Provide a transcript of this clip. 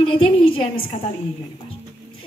Edemeyeceğimiz kadar iyi yönü var.